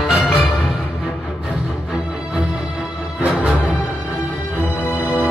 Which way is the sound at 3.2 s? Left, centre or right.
Centre.